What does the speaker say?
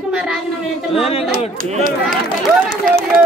కుమార్ రాజీనామా చేస్తే.